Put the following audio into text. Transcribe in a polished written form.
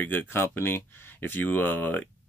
Good company. If you